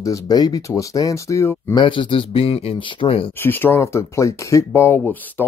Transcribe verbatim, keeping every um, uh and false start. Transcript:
This baby to a standstill matches this being in strength. She's strong enough to play kickball with stars.